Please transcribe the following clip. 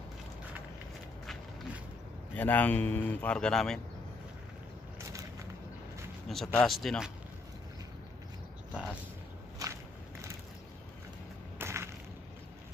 Yan ang pangarga namin. Yung sa taas din, oh. Sa taas.